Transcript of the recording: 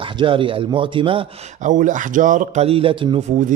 الأحجار المعتمة أو الأحجار قليلة النفوذ.